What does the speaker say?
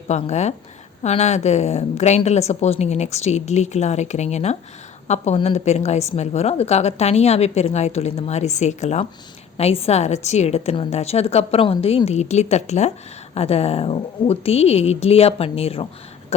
அரைப்பாங்க. ஆனால் அது கிரைண்டரில் சப்போஸ் நீங்கள் நெக்ஸ்ட்டு இட்லிக்கெலாம் அரைக்கிறீங்கன்னா அப்போ வந்து அந்த பெருங்காய ஸ்மெல் வரும். அதுக்காக தனியாகவே பெருங்காயத்தூள் இந்த மாதிரி சேர்க்கலாம். நைஸாக அரைச்சி எடுத்துன்னு வந்தாச்சு. அதுக்கப்புறம் வந்து இந்த இட்லி தட்டில் அதை ஊற்றி இட்லியாக பண்ணிடுறோம்.